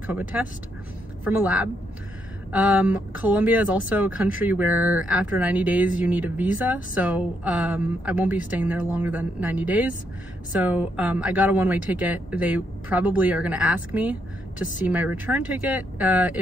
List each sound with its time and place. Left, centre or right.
0.3 s speech: centre